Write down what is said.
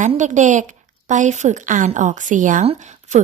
นั้นเด็กๆ ไปฝึกอ่านออกเสียง ฝึก